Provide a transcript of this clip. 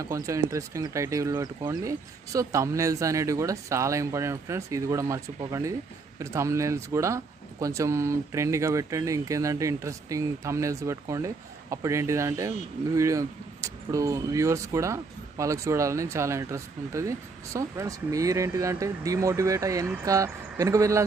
కొంచెం interesting title పెట్టుకోండి. So thumbnails అనేవి కూడా చాలా ఇంపార్టెంట్ ఫ్రెండ్స్, ఇది కూడా మర్చిపోకండి. మీరు థంబ్నెయిల్స్ కూడా కొంచెం ట్రెండీగా పెట్టండి. ఇంకేంటంటే ఇంట్రెస్టింగ్ థంబ్నెయిల్స్ పెట్టుకోండి. అప్పుడు ఏంటిదంటే వీడియో ఇప్పుడు వ్యూవర్స్ కూడా వాళ్ళకి చూడాలని చాలా ఇంట్రెస్ట్ ఉంటుంది. సో ఫ్రెండ్స్, మీరేంటిదంటే డిమోటివేట్ అయ్యి వెనక వెళ్ళాల్సిన.